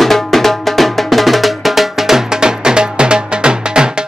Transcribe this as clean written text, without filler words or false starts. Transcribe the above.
(no speech)